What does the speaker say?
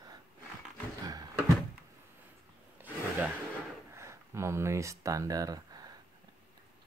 Sudah memenuhi standar.